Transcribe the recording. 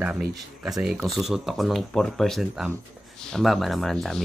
Damage. Kasi kung susuot ako ng 4% amp, ang baba naman ang damage.